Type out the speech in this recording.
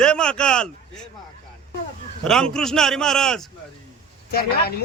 Jai Mahakal, Ramakrishna Hari Maharaj.